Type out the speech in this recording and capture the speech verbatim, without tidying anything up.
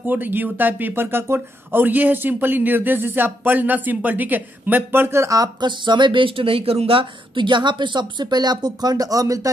Code, ये होता है पेपर का कोड, और ये है सिंपली निर्देश जिसे आप पढ़ना सिंपल, ठीक है। मैं पढ़कर आपका समय वेस्ट नहीं करूंगा। तो यहाँ पे सबसे पहले आपको खंड अ मिलता है।